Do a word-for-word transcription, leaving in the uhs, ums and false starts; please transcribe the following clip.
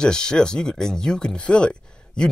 Just shifts. You can, and you can feel it. You